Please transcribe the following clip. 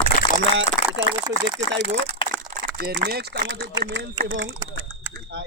আমরা এটা অবশ্যই দেখতে চাইবো যে নেক্সট আমাদের যে মেন্স এবং